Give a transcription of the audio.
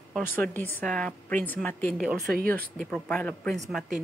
Also this Prince Mateen, they also use the profile of Prince Mateen.